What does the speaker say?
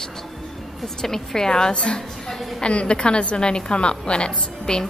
This took me 3 hours, and the colours will only come up when it's been